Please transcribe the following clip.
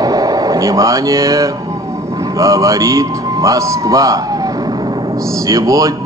Внимание! Говорит Москва. Сегодня.